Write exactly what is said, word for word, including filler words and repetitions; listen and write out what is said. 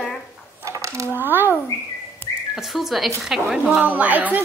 Wauw. Het voelt wel even gek hoor. Mama, ik vind